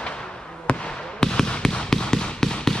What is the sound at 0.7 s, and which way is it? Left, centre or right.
Basketball bounce, left.